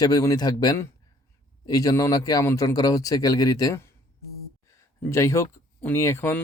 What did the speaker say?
হিসেবে উনি থাকবেন, এই জন্য ওনাকে আমন্ত্রণ করা হচ্ছে ক্যালগেরিতে। যাই হোক, উনি এখন